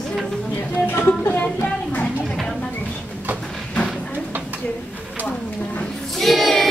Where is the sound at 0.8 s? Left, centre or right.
Left.